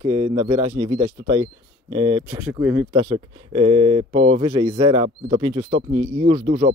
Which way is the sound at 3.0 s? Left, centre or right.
Centre.